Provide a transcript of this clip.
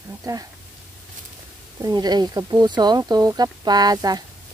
จ้ะ ตัวนี้เลยกะปูสองตัวกับปลาจ้ะ